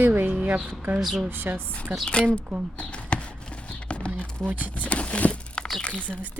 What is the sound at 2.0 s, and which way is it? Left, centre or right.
Speech, left.